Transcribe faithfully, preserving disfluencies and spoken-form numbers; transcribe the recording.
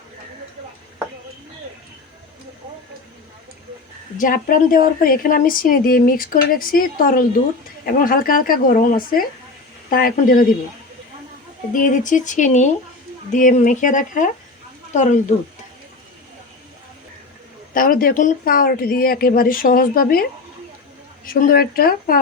জাফরান দেওয়ার পর এখানে আমি চিনি দিয়ে মিক্স করে রাখছি তরল দুধ এবং হালকা হালকা গরম আছে, তা এখন ঢেলে দিব। দিয়ে দিচ্ছি চিনি দিয়ে মেখে রাখা তরল দুধ। তাহলে দেখুন পাউরুটি দিয়ে একেবারে সহজভাবে সুন্দর একটা।